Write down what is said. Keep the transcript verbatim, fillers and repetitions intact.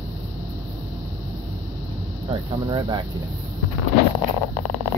All right, coming right back to you.